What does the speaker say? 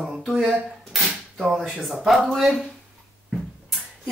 Zamontuję, to one się zapadły. I